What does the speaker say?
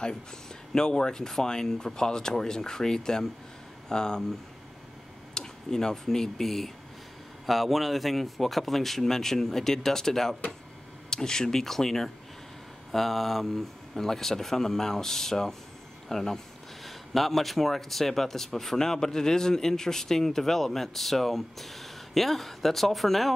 I know where I can find repositories and create them, you know, if need be. One other thing, well, a couple things I should mention. I did dust it out. It should be cleaner. And like I said, I found the mouse, so I don't know. Not much more I can say about this, but for now, but it is an interesting development. So yeah, that's all for now.